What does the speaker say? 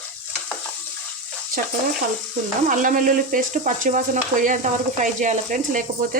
చక్కగా కలుపుకుందాం. అల్లం వెల్లుల్లి పేస్ట్ పచ్చివాసన పోయేంత వరకు ఫ్రై చేయాలి ఫ్రెండ్స్, లేకపోతే.